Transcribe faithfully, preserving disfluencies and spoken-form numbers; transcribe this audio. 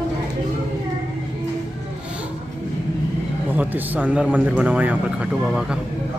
बहुत ही शानदार मंदिर बना हुआ है यहाँ पर खाटू बाबा का।